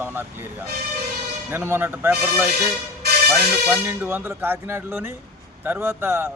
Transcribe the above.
ఉన్నారు క్లియర్గా. నిన్న మొన్నటి పేపర్లో అయితే 1200 కాకినాడలోని, తర్వాత